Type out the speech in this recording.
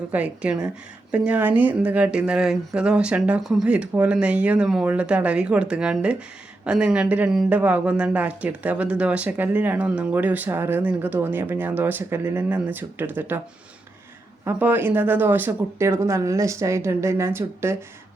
കഴിക്കുകയാണ്. അപ്പം ഞാൻ എന്ത് കാട്ടിയെന്നറിയോ, എനിക്ക് ദോശ ഉണ്ടാക്കുമ്പോൾ ഇതുപോലെ നെയ്യൊന്ന് മുകളിൽ തടവി കൊടുത്തുങ്ങാണ്ട് വന്നിങ്ങാണ്ട് രണ്ട് ഭാഗം ഒന്നുണ്ടാക്കിയെടുത്ത്. അപ്പോൾ ഇത് ദോശക്കല്ലിലാണ് ഒന്നും കൂടി ഉഷാറ് എന്ന് എനിക്ക് തോന്നി. അപ്പോൾ ഞാൻ ദോശക്കല്ലിൽ തന്നെ ഒന്ന് ചുട്ടെടുത്തിട്ടോ. അപ്പോൾ ഇന്നത്തെ ദോശ കുട്ടികൾക്ക് നല്ല ഇഷ്ടമായിട്ടുണ്ട്. ഞാൻ ചുട്ട്.